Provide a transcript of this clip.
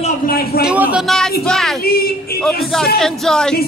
It was a nice vibe. Hope you guys enjoy.